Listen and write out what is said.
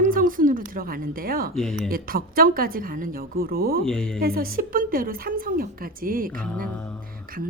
삼성 순으로 들어가는데요. 예, 예. 예, 덕정까지 가는 역으로 해서 10분대로 삼성역까지 강남.